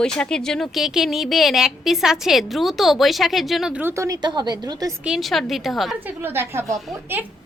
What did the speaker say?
বৈশাখের জন্য কে কে নিবেন? এক পিস আছে, দ্রুত বৈশাখের জন্য দ্রুত নিতে হবে, দ্রুত স্ক্রিনশট দিতে হবে। যেগুলো দেখাবো আপু।